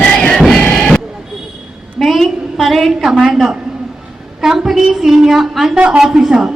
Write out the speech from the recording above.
Main Parade Commander, Company Senior Under Officer.